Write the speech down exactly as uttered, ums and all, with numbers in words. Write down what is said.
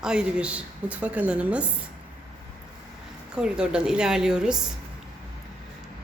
Ayrı bir mutfak alanımız. Koridordan ilerliyoruz.